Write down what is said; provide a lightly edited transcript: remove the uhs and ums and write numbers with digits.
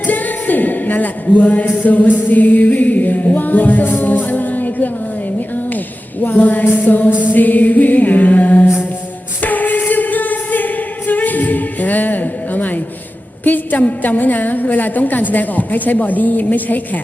Dancing. นั่นแหละ Why so serious? Why so อะไรคืออะไรไม่เอา Why so serious? So is you classic? เออ เอาใหม่ พี่จำไว้นะ เวลาต้องการแสดงออกให้ใช้ body ไม่ใช้แขน.